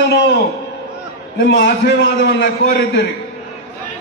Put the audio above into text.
ನಿಮ್ಮ ಆಶೀರ್ವಾದವನ್ನ ಕೋರಿದ್ದೀರಿ.